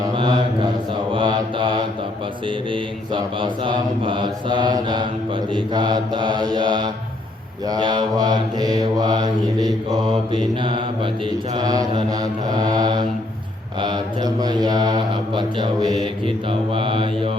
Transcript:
maggassa vātātapasiriṃsapasamphassānaṃ paṭighātāya, yāvadeva hirikopinapaṭicchādanatthaṃ. Ajja mayā apaccavekkhitvā yo